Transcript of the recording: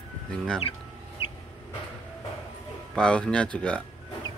Ringan. Pauhnya juga.